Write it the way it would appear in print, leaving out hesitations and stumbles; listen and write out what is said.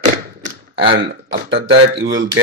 and after that you will get.